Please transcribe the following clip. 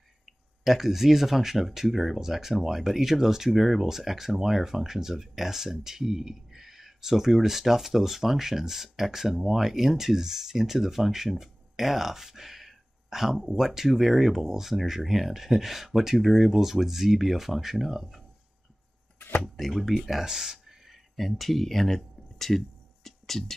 Z is a function of two variables, x and y, but each of those two variables, x and y, are functions of s and t. So if we were to stuff those functions, x and y, into the function f, what two variables, and there's your hint, what two variables would z be a function of? They would be s and t. And to